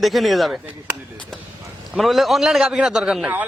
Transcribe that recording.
দেখে নিয়ে যাবে। মানে বললে অনলাইনে গাভি কেনার দরকার নাই।